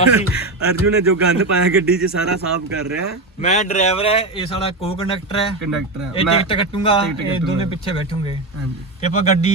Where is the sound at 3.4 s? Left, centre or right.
Centre.